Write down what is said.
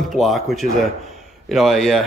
Block, which is a, you know, a